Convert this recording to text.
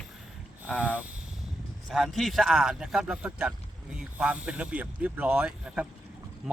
สถานที่สะอาดนะครับ แล้วก็จัดมีความเป็นระเบียบเรียบร้อยนะครับ